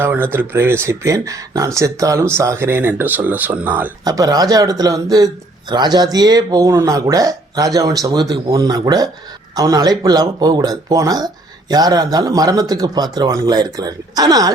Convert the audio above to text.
ராஜாவிடத்தில் பிரவேசிப்பேன், நான் செத்தாலும் சாகிறேன் என்று சொல்ல சொன்னாள். அப்போ ராஜாவிடத்தில் வந்து ராஜாத்தையே போகணுன்னா கூட, ராஜாவின் சமூகத்துக்கு போகணுன்னா கூட அவன் அழைப்பு இல்லாமல் போகக்கூடாது. போனால் யாராக இருந்தாலும் மரணத்துக்கு பாத்திரவான்களாக இருக்கிறார்கள். ஆனால்